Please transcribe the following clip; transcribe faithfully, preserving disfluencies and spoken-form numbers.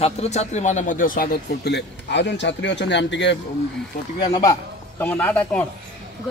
ଛାତ୍ରଛାତ୍ରୀମାନେ ମଧ୍ୟ ସ୍ୱାଗତ କରୁଥିଲେ। ଆଉ ଜଣେ ଛାତ୍ରୀ ଅଛନ୍ତି, ଆମେ ଟିକେ ପ୍ରତିକ୍ରିୟା ନେବା। ତମ ନାଁଟା କ'ଣ?